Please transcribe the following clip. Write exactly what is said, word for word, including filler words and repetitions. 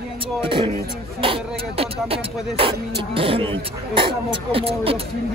Diego, el de reggaetón también puede ser mi indicio. Estamos como los indios.